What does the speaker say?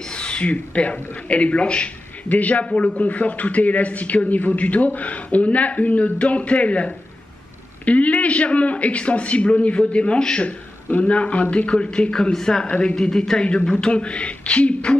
Superbe. Elle est blanche. Déjà pour le confort, tout est élastiqué au niveau du dos. On a une dentelle légèrement extensible au niveau des manches. On a un décolleté comme ça avec des détails de boutons qui, pour